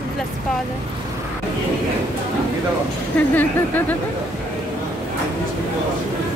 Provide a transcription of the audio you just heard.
La spada.